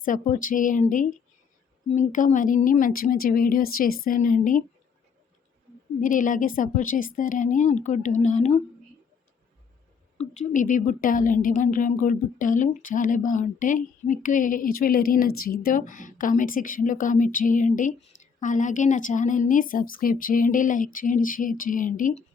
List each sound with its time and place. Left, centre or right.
0.0 s a woman's voice: left
6.0 s a woman's voice: left
10.2 s a woman's voice: left